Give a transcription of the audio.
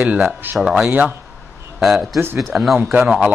أدلة شرعية تثبت أنهم كانوا على.